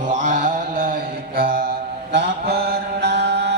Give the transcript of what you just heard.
Alaika tak pernah.